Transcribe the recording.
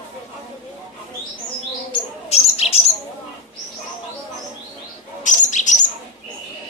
(no speech)